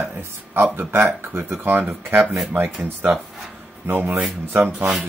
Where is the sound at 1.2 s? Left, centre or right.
Right.